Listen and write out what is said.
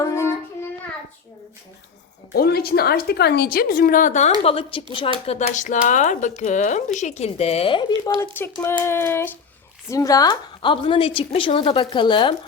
Onun içini açtık anneciğim. Zümra'dan balık çıkmış arkadaşlar. Bakın bu şekilde bir balık çıkmış. Zümra ablana ne çıkmış ona da bakalım.